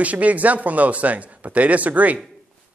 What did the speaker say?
We should be exempt from those things. But they disagree.